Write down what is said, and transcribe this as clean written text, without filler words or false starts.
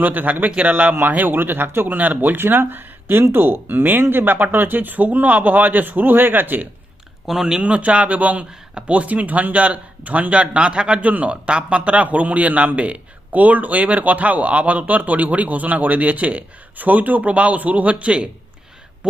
ওগুলোতে থাকবে, কেরালা, মাহে ওগুলোতে থাকছে, ওগুলো নিয়ে আর বলছি না। কিন্তু মেন যে ব্যাপারটা হচ্ছে, শুকনো আবহাওয়া যে শুরু হয়ে গেছে, কোনো নিম্নচাপ এবং পশ্চিমী ঝঞ্ঝাট না থাকার জন্য তাপমাত্রা হুড়মুড়িয়ে নামবে। কোল্ড ওয়েভের কথাও আবহাওয়া দপ্তর তড়িঘড়ি ঘোষণা করে দিয়েছে। শৈত্যপ্রবাহ শুরু হচ্ছে।